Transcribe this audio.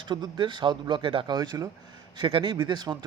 রাষ্ট্রদূতদের south ব্লকে ডাকা হয়েছিল। সেখানেই বিদেশ মন্ত্রক।